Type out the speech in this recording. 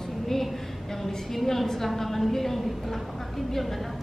Sini, yang di sini, yang di selangkangan dia, yang di telapak kaki dia nggak.